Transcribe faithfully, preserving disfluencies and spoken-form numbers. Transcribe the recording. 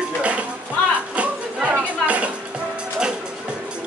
Ma, let me get my.